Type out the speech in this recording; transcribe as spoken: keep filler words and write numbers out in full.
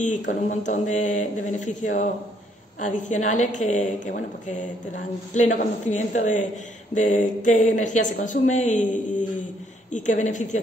Y con un montón de, de beneficios adicionales que, que, bueno, pues que te dan pleno conocimiento de, de qué energía se consume y, y, y qué beneficios.